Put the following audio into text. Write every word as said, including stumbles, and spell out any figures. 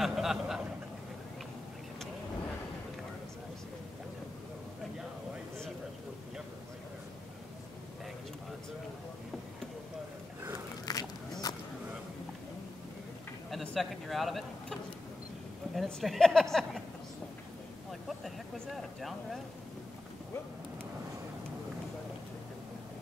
I kept thinking, man, the door was actually baggage pods. And the second you're out of it, And it's straight. I'm like, what the heck was that? A downdraft?